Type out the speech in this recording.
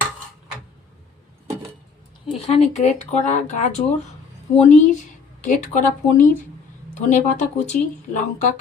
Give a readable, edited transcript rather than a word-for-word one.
এখানে গ্রেট করা গাজর, পনির, গ্রেট করা পনির, ধনেপাতা কুচি, লঙ্কা।